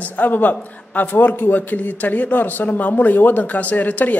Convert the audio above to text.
Ababa. Afwerki waa keligii taliyo dhowr sano maamulaya wadankaasi Eritrea.